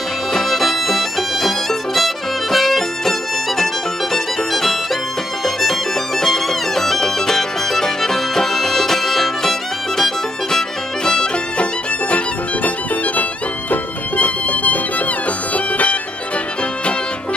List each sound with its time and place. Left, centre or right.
0.3 s music: centre
12.6 s music: left